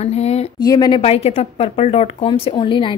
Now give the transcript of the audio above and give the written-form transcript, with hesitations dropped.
है। ये मैंने बाई किया था purplle.com से, ओनली